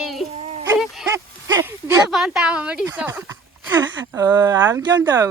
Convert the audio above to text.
બે ભાંતા મળી છો. આમ કેમ થાવ?